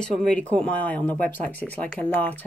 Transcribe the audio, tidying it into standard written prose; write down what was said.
This one really caught my eye on the website because it's like a latte.